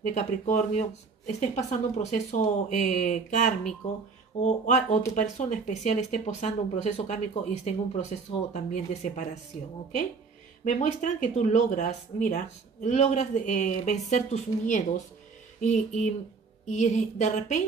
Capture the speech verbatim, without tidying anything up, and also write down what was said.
De Capricornio, estés pasando un proceso eh, kármico o, o, o tu persona especial esté pasando un proceso kármico y esté en un proceso también de separación, ¿ok? Me muestran que tú logras, mira, logras eh, vencer tus miedos y, y, y de repente